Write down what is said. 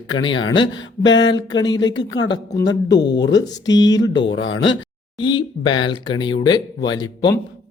ബാൽക്കണിയാണ്. ബാൽക്കണിയിലേക്ക് കടക്കുന്ന door steel ഡോറാണ്. ഈ ബാൽക്കണിയുടെ വലിപ്പം